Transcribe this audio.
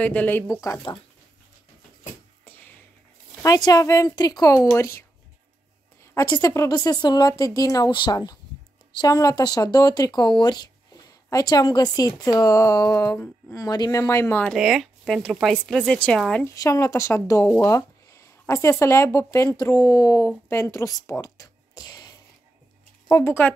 De lei bucata. Aici avem tricouri. Aceste produse sunt luate din Auchan. Și am luat așa două tricouri. Aici am găsit mărime mai mare pentru 14 ani și am luat așa două. Astea să le aibă pentru sport. O bucată.